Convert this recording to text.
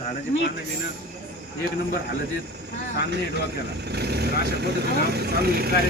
झाडाचे पानं बिनं एक नंबर हालत आहेत, ताण नाही डोक्याला. तर अशा पद्धतीने आमचं चालू आहे कार्य.